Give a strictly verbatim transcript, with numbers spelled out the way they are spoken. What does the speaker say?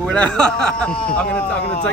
I'm gonna, I'm gonna take.